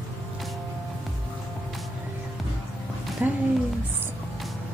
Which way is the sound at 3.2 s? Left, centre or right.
Right.